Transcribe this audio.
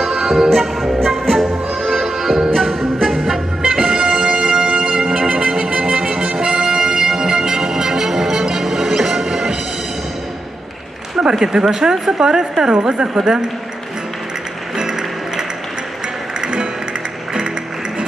На паркет приглашаются пары второго захода.